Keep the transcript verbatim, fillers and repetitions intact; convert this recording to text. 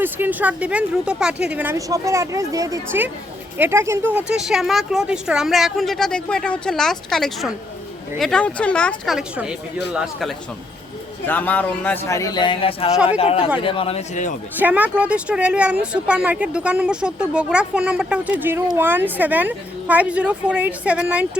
Screenshot দিবেন, দ্রুত পাঠিয়ে দিবেন। আমি শপের অ্যাড্রেস দিয়ে দিচ্ছি। এটা কিন্তু হচ্ছে শ্যামা ক্লথ স্টোর। আমরা এখন যেটা দেখবো, এটা হচ্ছে লাস্ট কালেকশন। এটা হচ্ছে লাস্ট কালেকশন। এই ভিডিওর লাস্ট কালেকশন। জামা, ওড়না, শাড়ি, লেহেঙ্গা, সারারা, সবই করতে পারবে। গাড়া, যেটা বানাবে সেটাই হবে। শ্যামা cloth store, railway army super market, দোকান নম্বর সত্তর, বগুড়া। ফোন নাম্বারটা হচ্ছে zero one seven five zero four eight seven nine two.